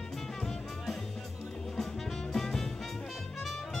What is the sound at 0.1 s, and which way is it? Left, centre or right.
Music, centre.